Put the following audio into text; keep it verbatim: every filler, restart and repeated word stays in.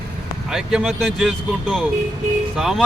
ఐక్యమత్యం చేసుకుంటూ సామా.